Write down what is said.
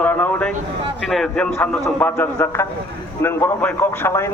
Chini SDM sir no chwng barja rijak kha. Nwng borok bai kok salai.